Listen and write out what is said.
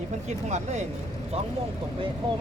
เพิ่นคิดฮอดเลยนี่2 โมงตรงไปโทร